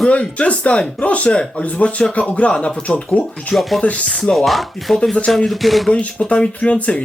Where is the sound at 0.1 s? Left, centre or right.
Left.